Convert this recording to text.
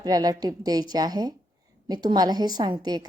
आपल्याला टीप द्यायची आहे. मी तुम्हाला हे सांगते.